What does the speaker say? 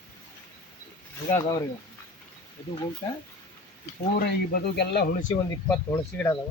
ಹಂಗ ಅದಾವ್ರಿ ಇವು. ಇದು ಗುಂಟ ಪೂರ ಈ ಬದುಗೆಲ್ಲ ಹುಣಸಿ ಒಂದು 20 ಹುಣಸಿ ಗಿಡ ಅದಾವ.